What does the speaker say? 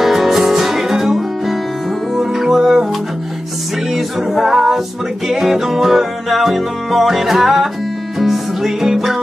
Used to rule the world. Seas would rise when I gave the word. Now in the morning I sleep.